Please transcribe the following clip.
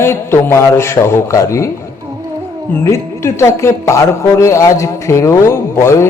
তোমার সহকারী। মৃত্যুটাকে পার করে আজ ফেরো, বয়স।